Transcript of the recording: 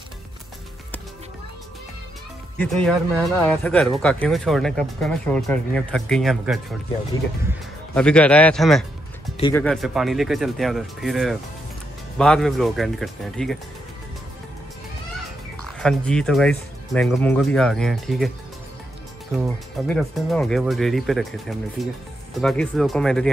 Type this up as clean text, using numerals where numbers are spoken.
ये तो यार मैं ना आया था घर, वो काकियों को छोड़ने, कब का ना शोर कर रही हैं, थक गई हैं, मैं घर छोड़ के आया, ठीक है। अभी घर आया था मैं, ठीक है, घर से पानी लेकर चलते हैं उधर, फिर बाद में व्लॉग एंड करते हैं, ठीक है। हाँ जी तो गाइस मैंगो मुंगो भी आ गए हैं, ठीक है। तो अभी रास्ते में हो गए, वो रेडी पे रखे थे हमने, ठीक है। तो बाकी इस व्लॉग को मैं इधर ही।